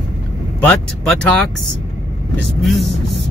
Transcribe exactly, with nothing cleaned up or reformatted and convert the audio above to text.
Butt, buttocks. Just.